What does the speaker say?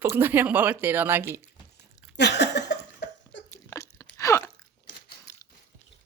복돌이랑 먹을 때 일어나기.